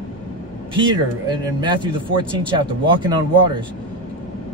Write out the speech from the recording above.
Peter in Matthew the 14th chapter, walking on waters.